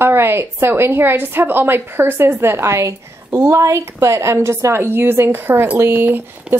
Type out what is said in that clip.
Alright, so in here I just have all my purses that I like, but I'm just not using currently.